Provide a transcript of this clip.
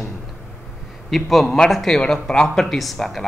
இப்போ மடக்கையோட ப்ராப்பர்ட்டிஸ் பார்க்கலாம்.